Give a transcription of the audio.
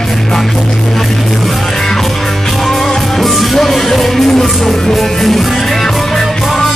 O Senhor reuniu o seu povo.